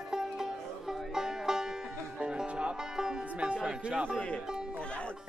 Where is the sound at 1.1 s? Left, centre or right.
Centre.